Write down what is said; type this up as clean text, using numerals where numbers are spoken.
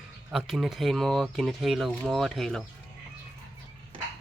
A kine thei maw, kine thei lo maw, thei lo.